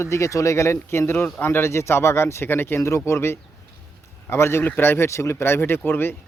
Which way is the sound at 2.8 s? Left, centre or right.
Left.